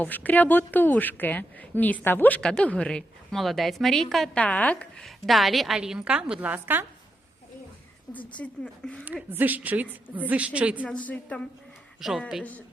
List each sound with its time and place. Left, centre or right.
0.0 s a woman's voice: left
2.4 s speech: centre
3.3 s a woman's voice: centre
4.4 s a woman's voice: centre
5.0 s a woman's voice: centre
6.4 s a woman's voice: right
8.1 s speech: centre
9.3 s a woman's voice: right
10.8 s speech: centre
11.9 s a woman's voice: centre
12.4 s a woman's voice: left